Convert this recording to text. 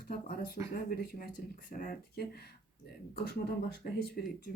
Xitab ara sözlər, bir də köməkçi nitq hissələridir ki, qoşmadan başqa heç bir cümlə.